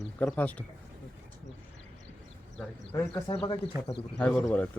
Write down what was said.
कर फास्ट. कसं आहे बघा की छापा तिकडे. हाय, बरोबर आहे.